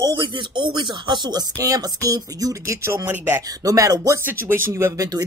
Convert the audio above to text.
There's always a hustle, a scam, a scheme for you to get your money back, no matter what situation you ever been through.